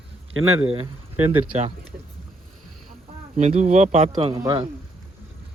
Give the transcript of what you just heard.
என்னது பேந்துருச்சா? மெதுவாக பார்த்து வாங்கப்பா.